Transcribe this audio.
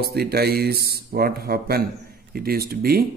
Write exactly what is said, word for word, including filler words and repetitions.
Theta is what happen? It is to be.